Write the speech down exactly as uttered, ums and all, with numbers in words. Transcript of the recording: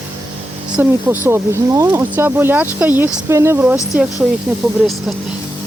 Самі по собі. Ну, оця болячка їх спини в рості, якщо їх не побризкати.